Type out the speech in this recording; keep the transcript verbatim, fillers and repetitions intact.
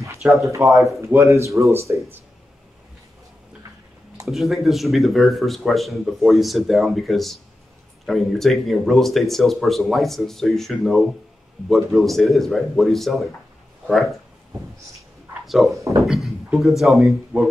Chapter five, what is real estate? Don't you think this should be the very first question before you sit down? Because, I mean, you're taking a real estate salesperson license, so you should know what real estate is, right? What are you selling, correct? So, who can tell me what